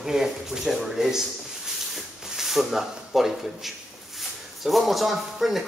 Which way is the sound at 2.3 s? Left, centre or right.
Centre.